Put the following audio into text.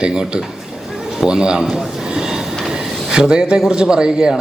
ഇങ്ങോട്ട് പോകുന്നതാണ്. ഹൃദയത്തെക്കുറിച്ച് പറയുകയാണ്.